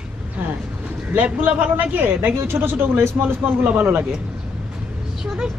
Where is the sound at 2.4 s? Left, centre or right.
Right.